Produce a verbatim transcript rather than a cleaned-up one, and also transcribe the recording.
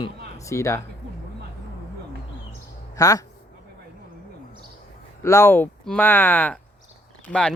สีดา ฮะ เรามา บ้าน